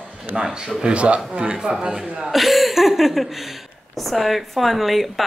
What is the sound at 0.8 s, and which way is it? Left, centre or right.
Speech, right.